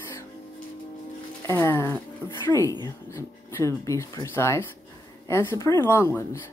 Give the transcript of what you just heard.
Three, to be precise, and some pretty long ones.